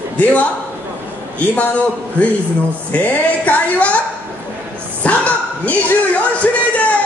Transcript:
では今のクイズの正解は3番24種類です。